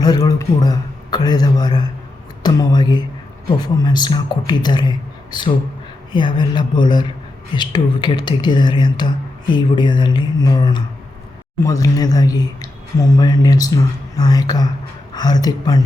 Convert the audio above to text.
ಬೌಲರ್ಗಳು ಕೂಡ ಕಳೆದ ವಾರ ಉತ್ತಮವಾಗಿ ಪರ್ಫಾರ್ಮೆನ್ಸ್ನ ಕೊಟ್ಟಿದ್ದಾರೆ. ಸೊ ಯಾವೆಲ್ಲ ಬೌಲರ್ ಎಷ್ಟು ವಿಕೆಟ್ ತೆಗೆದಿದ್ದಾರೆ ಅಂತ ಈ ವಿಡಿಯೋದಲ್ಲಿ ನೋಡೋಣ. ಮೊದಲನೇದಾಗಿ ಮುಂಬೈ ಇಂಡಿಯನ್ಸ್ನ ನಾಯಕ ಹಾರ್ದಿಕ್ ಪಾಂಡ್ಯ.